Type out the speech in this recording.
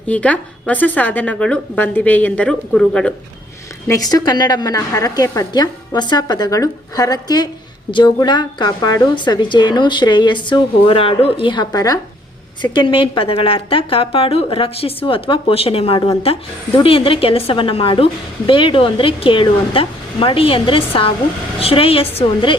ಈಗ ಹೊಸ ಸಾಧನಗಳು ಬಂದಿವೆ ಎಂದರು ಗುರುಗಳು. ನೆಕ್ಸ್ಟು ಕನ್ನಡಮ್ಮನ ಹರಕೆ ಪದ್ಯ. ಹೊಸ ಪದಗಳು: ಹರಕೆ, ಜೋಗುಳ, ಕಾಪಾಡು, ಸವಿಜೇನು, ಶ್ರೇಯಸ್ಸು, ಹೋರಾಡು, ಇಹಪರ. ಸೆಕೆಂಡ್ ಮೇನ್ ಪದಗಳ ಅರ್ಥ: ಕಾಪಾಡು, ರಕ್ಷಿಸು ಅಥವಾ ಪೋಷಣೆ ಮಾಡು ಅಂತ. ದುಡಿ ಅಂದರೆ ಕೆಲಸವನ್ನು ಮಾಡು, ಬೇಡು ಅಂದರೆ ಕೇಳು ಅಂತ, ಮಡಿ ಅಂದರೆ ಸಾವು, ಶ್ರೇಯಸ್ಸು ಅಂದರೆ.